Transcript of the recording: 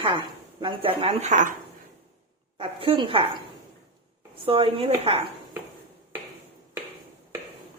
ค่ะ หลังจากนั้นค่ะ ตัดครึ่งค่ะ ซอยนี้เลยค่ะ